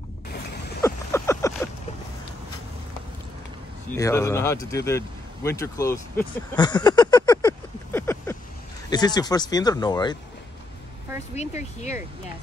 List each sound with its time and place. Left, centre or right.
0.8 s a sound: centre
3.9 s speech: centre
11.3 s speech: centre